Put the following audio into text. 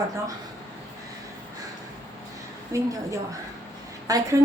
เนาะ วิ่งเหยาะๆไปครึ่ง